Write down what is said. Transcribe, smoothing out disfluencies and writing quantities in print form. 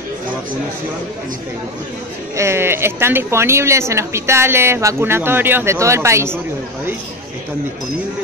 La vacunación en este grupo de población. Están disponibles en hospitales, vacunatorios de todo el país. Vacunatorios del país están disponibles.